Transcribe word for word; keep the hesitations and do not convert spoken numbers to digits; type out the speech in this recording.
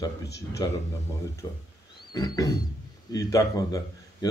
Štapić i čarobna molitva. I tako onda. I